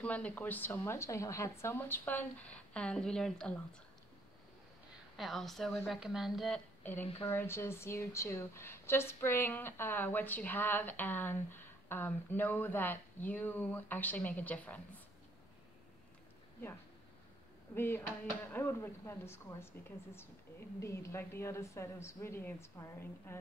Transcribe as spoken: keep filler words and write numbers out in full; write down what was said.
Recommend the course so much. I have had so much fun and we learned a lot. I also would recommend it. It encourages you to just bring uh, what you have and um, know that you actually make a difference. Yeah, we, I, uh, I would recommend this course because it's indeed, like the others said, it was really inspiring. And